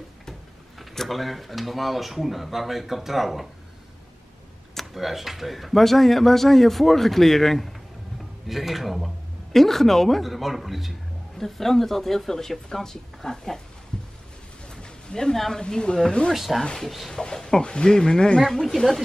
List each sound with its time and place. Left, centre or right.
0.3 s speech: centre
4.7 s speech: centre
14.7 s a sound: left
15.3 s speech: centre
15.6 s speech: left
16.3 s speech: centre
17.1 s speech: centre
18.4 s speech: centre